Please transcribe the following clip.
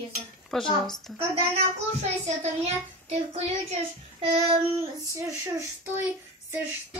Пожалуйста. Когда накушаешься, то мне ты включишь шестой.